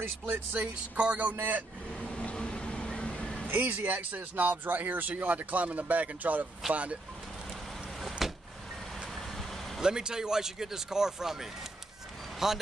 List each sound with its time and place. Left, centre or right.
0.5 s speech: right
2.0 s vehicle: left
3.4 s speech: right
8.2 s vehicle: centre
9.8 s speech: centre
12.4 s speech: centre